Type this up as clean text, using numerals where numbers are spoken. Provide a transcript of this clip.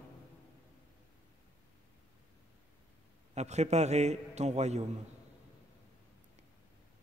à préparer ton royaume.